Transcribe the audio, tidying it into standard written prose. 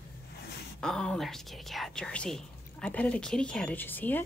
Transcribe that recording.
Oh, there's kitty cat Jersey. I petted a kitty cat. Did you see it?